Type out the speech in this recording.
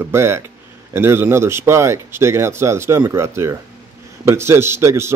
The back, and there's another spike sticking outside the stomach right there. But it says Stegosaurus.